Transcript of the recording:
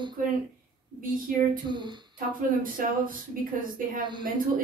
Who couldn't be here to talk for themselves because they have mental.